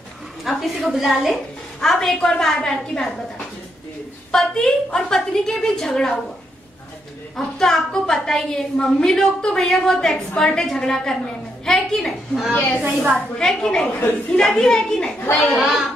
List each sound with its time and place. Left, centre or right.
0.4 s a woman's voice: centre
4.3 s a woman's voice: centre
7.3 s a woman's voice: centre
12.8 s a woman's voice: right
13.4 s a woman's voice: centre
15.5 s speech: centre